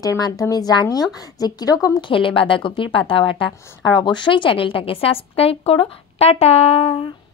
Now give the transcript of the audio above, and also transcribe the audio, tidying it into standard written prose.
মাধ্যমে জানিও যে কীরকম খেলে বাঁধাকপির পাতা বাটা। আর অবশ্যই চ্যানেলটাকে সাবস্ক্রাইব করো। টাটা।